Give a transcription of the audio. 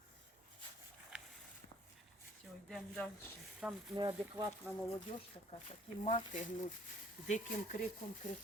Все, йдемо далі. Там неадекватна молодь така, такі мати гнуть, диким криком кричать.